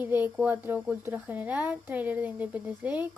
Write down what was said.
ID4 Cultura General, trailer de Independence Day.